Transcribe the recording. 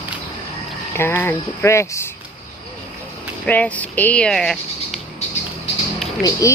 Yan, fresh. Fresh air. May